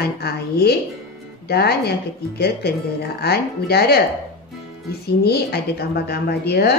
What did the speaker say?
Air dan yang ketiga, kenderaan udara. Di sini ada gambar-gambar dia.